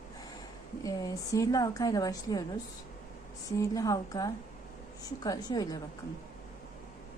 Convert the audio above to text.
Sihirli halkayla başlıyoruz. Sihirli halka şöyle bakın.